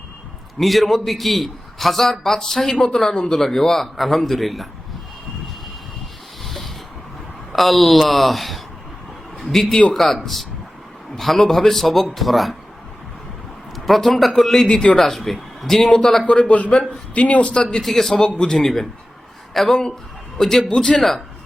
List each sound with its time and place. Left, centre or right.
0.6 s a man's voice: centre
2.7 s a man's voice: centre
6.4 s rub: centre
7.5 s a man's voice: centre
13.7 s a man's voice: centre
14.7 s a man's voice: centre
14.9 s a man's voice: centre
16.2 s a man's voice: left
16.5 s speech: left
17.6 s a man's voice: centre